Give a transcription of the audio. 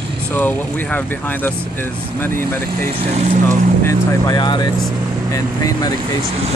So what we have behind us is many medications of antibiotics and pain medications.